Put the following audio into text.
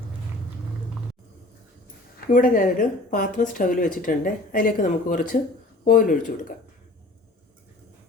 ഇവിടെ ഞാനൊരു പാത്രം സ്റ്റൗവിൽ വെച്ചിട്ടുണ്ട്. അതിലേക്ക് നമുക്ക് കുറച്ച് ഓയിൽ ഒഴിച്ചു കൊടുക്കാം.